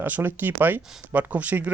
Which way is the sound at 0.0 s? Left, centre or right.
Right.